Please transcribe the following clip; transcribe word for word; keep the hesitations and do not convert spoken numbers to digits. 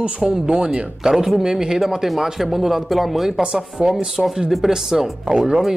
Rondônia. Garoto do meme, rei da matemática, é abandonado pela mãe, passa fome e sofre de depressão. O jovem